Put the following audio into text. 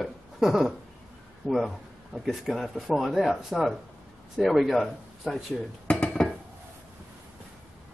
Well, I guess going to have to find out. So, see how we go. Stay tuned.